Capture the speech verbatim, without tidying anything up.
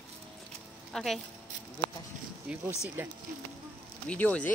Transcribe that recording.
Okay. You go touch. You go sit there. Video, is it?